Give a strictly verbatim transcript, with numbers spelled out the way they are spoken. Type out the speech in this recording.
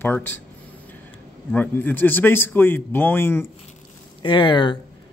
Part. It's, it's basically blowing air.